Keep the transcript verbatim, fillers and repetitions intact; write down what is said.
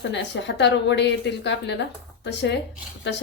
असे हातावर वडे येतील का आपल्याला तसे तशा.